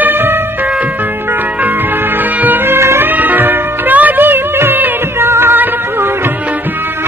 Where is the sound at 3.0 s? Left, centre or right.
Right.